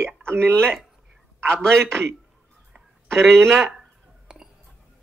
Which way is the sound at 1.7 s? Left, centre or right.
Right.